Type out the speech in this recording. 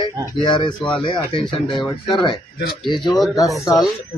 BRS वाले attention divert कर रहे हैं। ये जो 10 साल।